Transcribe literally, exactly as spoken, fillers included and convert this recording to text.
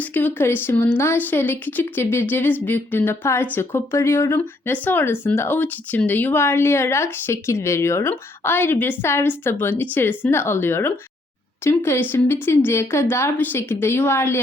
Bisküvi karışımından şöyle küçükçe bir ceviz büyüklüğünde parça koparıyorum ve sonrasında avuç içimde yuvarlayarak şekil veriyorum. Ayrı bir servis tabağının içerisine alıyorum. Tüm karışım bitinceye kadar bu şekilde yuvarlayarak